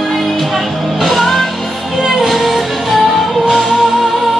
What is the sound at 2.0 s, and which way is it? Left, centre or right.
Music, centre.